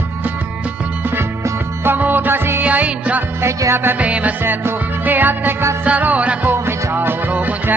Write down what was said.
Comu trasia intra e jia pi mi m'assettu, Piatta e cazzalora cuminciau lu cuncertu.